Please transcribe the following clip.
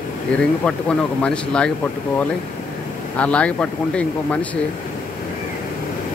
ఈ రింగ్ పట్టుకొని ఒక మనిషి లాగి పట్టుకోవాలి. ఆ లాగి పట్టుకుంటే ఇంకో మనిషి.